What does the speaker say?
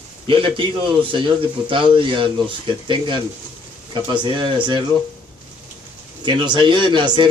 Yo le pido, señor diputado, y a los que tengan capacidad de hacerlo, que nos ayuden a hacer.